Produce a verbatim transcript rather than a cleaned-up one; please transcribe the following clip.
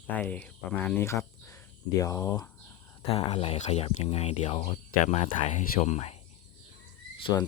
ได้ประมาณนี้ครับ เดี๋ยว ถ้าอะไรขยับยังไง เดี๋ยวจะมาถ่ายให้ชมใหม่ ส่วน